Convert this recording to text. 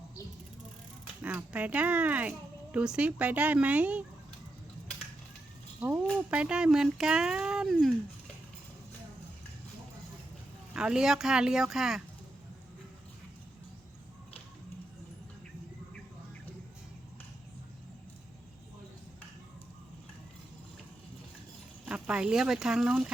เอาไปได้ ดูซิไปได้ไหม โอ้ ไปได้เหมือนกัน เอาเลี้ยวค่ะ เลี้ยวค่ะ เอาไปเลี้ยวไปทางโน้นค่ะ